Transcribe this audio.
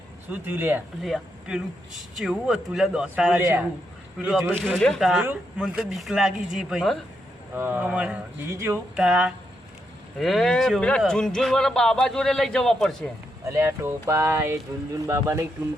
શું થયું લે? લે, પેલું ચેવું હતું લે, દોતારા લે? જેવું પેલું આપણે જોયું, જોયું તા. જોયું? મને તો બીક લાગી જી ભાઈ. હા? હા, બીજું તા. એ પેલા ઝુનઝુન વાળા બાબા જોડે લઈ જવા પડશે. અલે આ ટોપા, એ ઝુનઝુન બાબા નહીં.